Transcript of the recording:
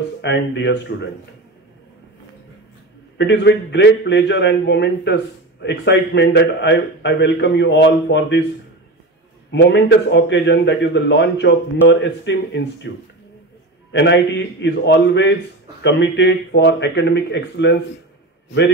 And dear student. It is with great pleasure and momentous excitement that I welcome you all for this momentous occasion, that is the launch of our esteemed institute. NIT is always committed for academic excellence. Very